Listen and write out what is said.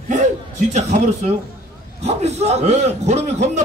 진짜 가버렸어요. 가버렸어? 예, 걸음이 겁나.